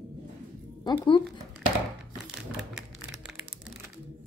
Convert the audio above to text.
On coupe.